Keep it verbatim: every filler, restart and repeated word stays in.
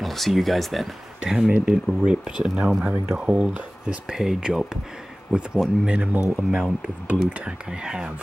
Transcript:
I'll see you guys then. Damn it, it ripped, and now I'm having to hold this page up with what minimal amount of Blu Tack I have.